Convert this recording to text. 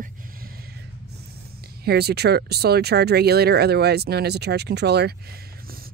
Here's your solar charge regulator, otherwise known as a charge controller.